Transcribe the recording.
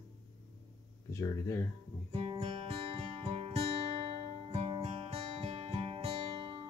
Because you're already there.